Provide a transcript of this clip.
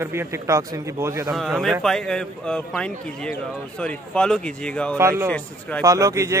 भी हैं टिकटॉक से इनकी बहुत ज़्यादा हमें फाइन कीजिएगा, सॉरी फॉलो कीजिएगा और like share subscribe follow कीजिएगा।